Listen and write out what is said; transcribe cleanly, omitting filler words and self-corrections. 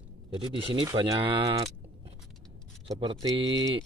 Jadi di sini banyak seperti